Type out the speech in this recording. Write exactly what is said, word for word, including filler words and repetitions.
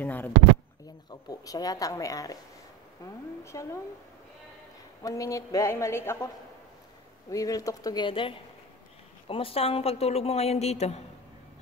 Leonardo. Ayan, nakaupo. Siya yata ang may-ari. Hmm, shalom. One minute ba? Ay, malik ako. We will talk together. Kumusta ang pagtulog mo ngayon dito?